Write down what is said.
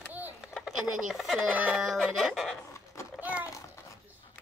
And then you fill it in.